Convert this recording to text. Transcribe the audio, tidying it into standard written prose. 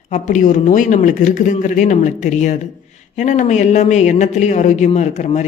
அப்படி ஒரு நோய் நம்மளுக்கு இருக்குதுங்கிறதே நம்மளுக்கு தெரியாது. ஏன்னா நம்ம எல்லாமே எண்ணத்துலேயும் ஆரோக்கியமாக இருக்கிற மாதிரி.